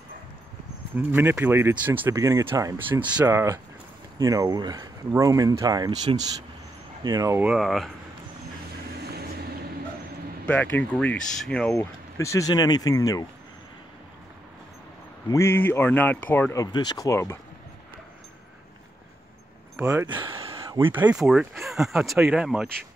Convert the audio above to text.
manipulated since the beginning of time, since, Roman times, since, back in Greece. This isn't anything new. We are not part of this club, but we pay for it. I'll tell you that much.